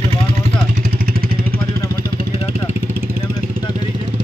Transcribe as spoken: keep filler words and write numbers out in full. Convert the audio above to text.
જે વાહનો હતા કે જે વેપારીઓના મંડપ વગેરે હતા, એને અમને સૂચના કરી છે.